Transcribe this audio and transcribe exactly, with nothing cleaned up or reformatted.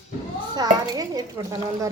ಸಾರಿಗೆ ಇಟ್ಬಿಡ್ತಾನೆ ಒಂದು.